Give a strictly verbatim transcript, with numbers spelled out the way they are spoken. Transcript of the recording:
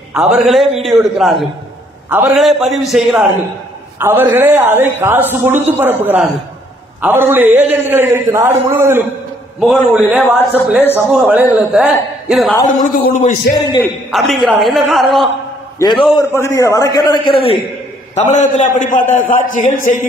அவர்களே வீடியோ எடுக்கிறார்கள், அவர்களே பதிவு செய்கிறார்கள், அவர்களே அதை காசு கொடுத்து பரப்புகிறார்கள். அவர்களுடைய ஏஜென்ட்களை வைத்து நாடு முழுவதிலும் முகநூலிலே, வாட்ஸ்அப்பிலே, சமூக வலைதளத்தை இதை நாடு முழுக்க கொண்டு போய் சேருங்கள் அப்படிங்கிறாங்க. என்ன காரணம்? ஏதோ ஒரு பகுதியில் வடக்கே நடக்கிறது, தமிழகத்தில் அப்படிப்பட்ட காட்சிகள் செய்தி.